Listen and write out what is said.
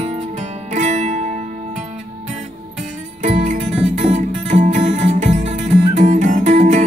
(no speech)